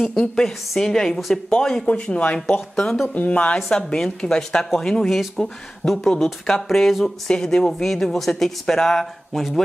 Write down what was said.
Empecilho aí, você pode continuar importando, mas sabendo que vai estar correndo o risco do produto ficar preso, ser devolvido e você ter que esperar umas 2